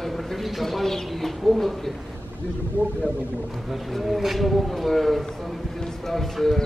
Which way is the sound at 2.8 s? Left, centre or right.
Left.